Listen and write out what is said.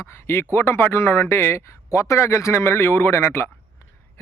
ఈ కూటమి పార్టీలు ఉన్నటువంటి కొత్తగా గెలిచిన ఎమ్మెల్యేలు ఎవరు కూడా వినట్ల.